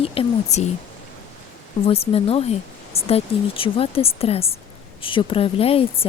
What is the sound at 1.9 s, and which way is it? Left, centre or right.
Speech, left.